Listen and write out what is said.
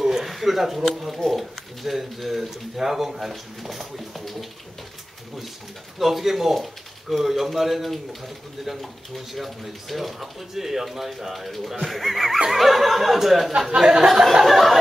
학교를 다 졸업하고 이제 좀 대학원 갈 준비도 하고 있고 그러고 있습니다. 근데 어떻게 뭐 그 연말에는 뭐 가족분들이랑 좋은 시간 보내주세요? 바쁘지, 연말이라. 여기 오라는 데도 많고. 줘야지.